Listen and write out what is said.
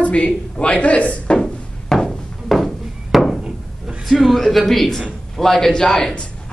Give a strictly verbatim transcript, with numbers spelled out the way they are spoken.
Me like this. To the beat, like a giant.